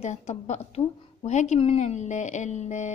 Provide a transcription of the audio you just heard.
طبقته، وهاجي من.